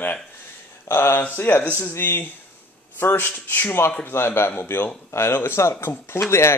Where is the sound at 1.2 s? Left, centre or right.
Left.